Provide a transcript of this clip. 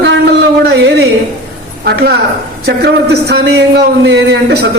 కాండంలో కూడా ఏది అట్లా చక్రవర్తి స్థానీయంగా ఉంది ఏది అంటే.